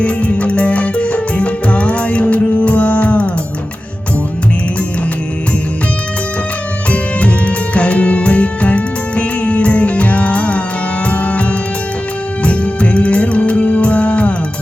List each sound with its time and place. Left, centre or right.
0.0 s music: left
6.9 s music: left